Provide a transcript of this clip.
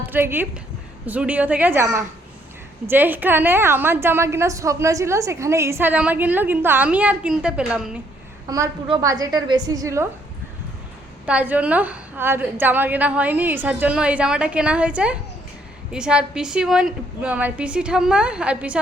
Birthday gift Zudio থেকে জামা। যেখানে আমার জামা কেনার স্বপ্ন ছিল সেখানে ঈশা জামা কিনলো, কিন্তু আমি আর কিনতে পেলাম নি। আমার পুরো বাজেটের বেশি ছিল, তাই জন্য আর জামা কেনা হয়নি। ঈশার জন্য এই জামাটা কেনা হয়েছে। ঈশার পিসি বোন, আমার পিসি ঠাম্মা আর পিসা।